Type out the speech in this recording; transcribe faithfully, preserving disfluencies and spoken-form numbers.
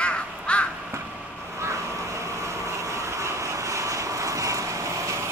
(no speech)